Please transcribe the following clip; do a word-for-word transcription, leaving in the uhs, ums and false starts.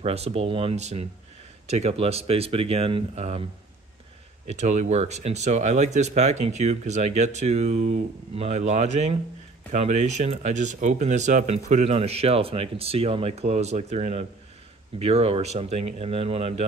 Compressible ones and take up less space. But again, um, it totally works. And so I like this packing cube because I get to my lodging accommodation, I just open this up and put it on a shelf, and I can see all my clothes like they're in a bureau or something. And then when I'm done,